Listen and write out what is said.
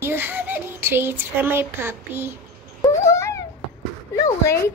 You have any treats for my puppy? What? No way.